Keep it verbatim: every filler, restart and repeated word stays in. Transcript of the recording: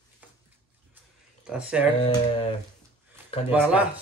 Tá certo. É... Cadê? Bora lá?